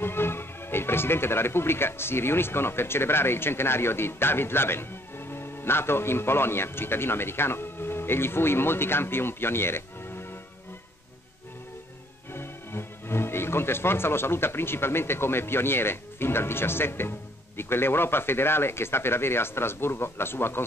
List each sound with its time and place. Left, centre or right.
0.0 s speech: left
12.3 s speech: left